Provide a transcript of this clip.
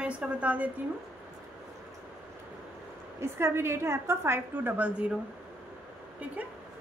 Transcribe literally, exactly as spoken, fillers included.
मैं इसका बता देती हूँ, इसका भी रेट है आपका five to double zero, ठीक है।